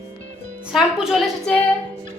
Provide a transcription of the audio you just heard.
Shampoo চলে এসেছে।